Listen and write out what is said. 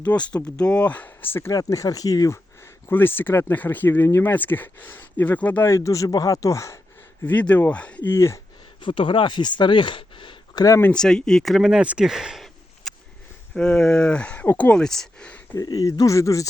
Доступ до секретних архівів, колись секретних архівів німецьких, і викладають дуже багато відео і фотографій старих Кременця і кременецьких околиць. І дуже-дуже.